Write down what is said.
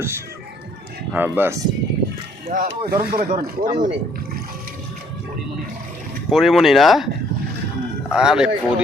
হ্যাঁ বাস। পরিমণি না? আরে।